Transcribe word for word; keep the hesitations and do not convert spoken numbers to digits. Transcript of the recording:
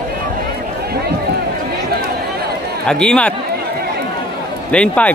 Agimat. Lane five.